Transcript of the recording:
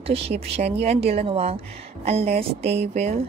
To ship Shen Yu and Dylan Wang unless they will.